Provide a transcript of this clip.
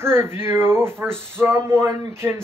Review for Someone Can